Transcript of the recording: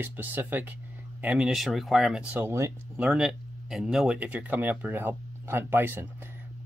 Specific ammunition requirement, so learn it and know it if you're coming up here to help hunt bison.